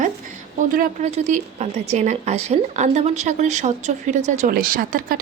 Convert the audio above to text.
বন্ধুরা, আপনারা যদি পান্তাই চেনাং আসেন, আন্দামান সাগরের স্বচ্ছ ফিরোজা জলে সাঁতার কাটার।